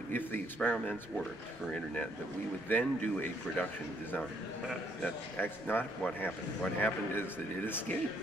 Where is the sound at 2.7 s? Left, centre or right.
Left.